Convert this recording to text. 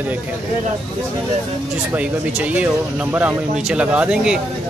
देखें, जिस भाई को भी चाहिए हो, नंबर हम नीचे लगा देंगे।